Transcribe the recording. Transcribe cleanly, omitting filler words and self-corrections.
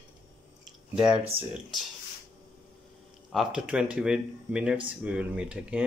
That's it. After 20 minutes we will meet again.